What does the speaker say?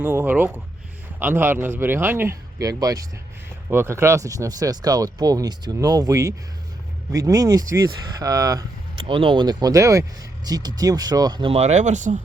Минулого року. Ангарне зберігання, як бачите, лакокрасочне, все, скаут повністю новий. Відмінність від оновлених моделей тільки тим, що нема реверсу.